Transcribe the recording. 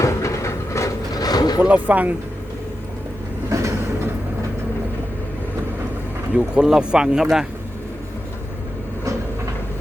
อยู่คนละฝั่ง อยู่คนละฝั่งครับนะ